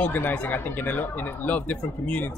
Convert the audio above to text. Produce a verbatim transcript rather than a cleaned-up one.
Organizing, I think, in a lot, in a lot of different communities.